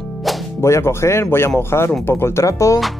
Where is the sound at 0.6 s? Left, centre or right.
Left.